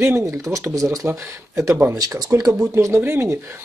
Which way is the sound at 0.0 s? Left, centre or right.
Right.